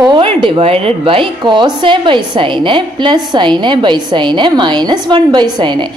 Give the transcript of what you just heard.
Whole divided by cos A by sine A plus sine A by sine A minus 1 by sine A.